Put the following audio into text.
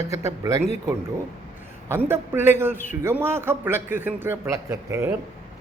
விளக்கத்தை விளங்கி கொண்டு அந்த பிள்ளைகள் சுயமாக விளக்குகின்ற விளக்கத்தை.